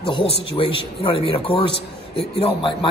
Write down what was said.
The whole situation, you know what I mean? Of course, you know, my